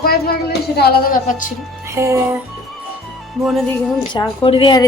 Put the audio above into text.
থাকলে সেটা আলাদা ব্যাপার ছিল। হ্যাঁ, বোনের দিকে এখন চা করবে। আর।